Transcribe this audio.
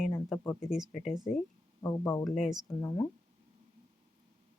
అంతా పొట్టు తీసి పెట్టేసి ఒక బౌల్లో వేసుకుందాము.